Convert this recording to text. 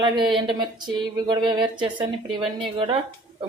అలాగే ఎండుమిర్చి ఇవి కూడా వేరు చేసాను. ఇప్పుడు ఇవన్నీ కూడా.